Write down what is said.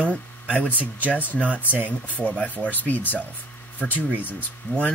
I would suggest not saying 4x4 Speedself for two reasons. One,